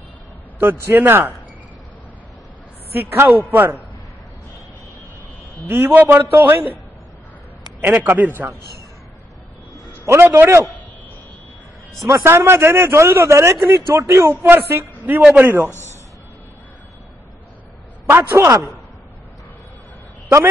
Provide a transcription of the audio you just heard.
તો જેના શિખા ઉપર દીવો બળતો હોય ને એને કબીર જાણશે. ઓલો દોડ્યો, સ્મશાનમાં જઈને જોયું તો દરેકની ચોટી ઉપર દીવો બળી રહ્યો. પાછો આવ્યો. તમે.